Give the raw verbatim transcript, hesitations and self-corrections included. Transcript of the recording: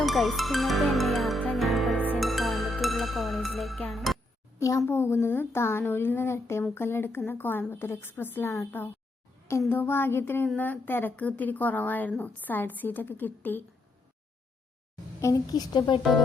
Guys, ഇന്നത്തെ എന്റെ യാത്ര ഞാൻ പഠിച്ച എന്റെ കോയമ്പത്തൂരുള്ള കോളേജിലേക്കാണ്. ഞാൻ പോകുന്നത് താനൂരിൽ നിന്ന് എട്ടേ മുക്കാലിനെടുക്കുന്ന കോയമ്പത്തൂർ എക്സ്പ്രസ്സിലാണ് കേട്ടോ. എന്തോ ഭാഗ്യത്തിന് ഇന്ന് തിരക്ക് ഇത്തിരി കുറവായിരുന്നു. സൈഡ് സീറ്റൊക്കെ കിട്ടി. എനിക്കിഷ്ടപ്പെട്ടൊരു.